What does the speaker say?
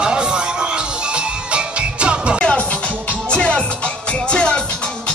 Chapa. Cheers. Cheers. Cheers.